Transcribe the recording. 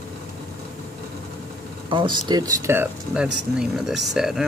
All Stitched Up. That's the name of this set. I